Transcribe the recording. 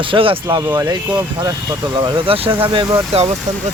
দর্শক আসসালামু আলাইকুম রহমতুল্লাহ। দর্শক, আমি এই মুহূর্তে অবস্থান করছি।